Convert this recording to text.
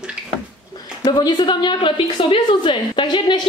No oni se tam nějak lepí k sobě, Zuzi. Takže dnešní